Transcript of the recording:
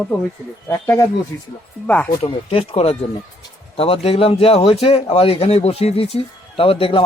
মতো হয়েছিল, একটা গাছ বসিয়েছিলাম বাহ। প্রথমে টেস্ট করার জন্য, তারপর দেখলাম যা হয়েছে আবার এখানেই বসিয়ে দিয়েছি, তারপর দেখলাম।